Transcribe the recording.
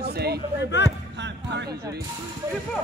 Say injury.